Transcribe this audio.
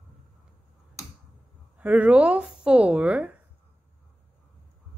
Row 4.